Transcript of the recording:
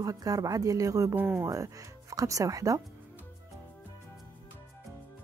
هكا 4 ديال les rubans في قبصه واحدة.